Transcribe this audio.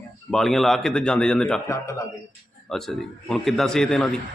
بالیاں لا کے تے جاندے جاندے ٹک؟ ٹک لگ گئے۔ اچھا جی، ہن کداں صحت ایہناں دی؟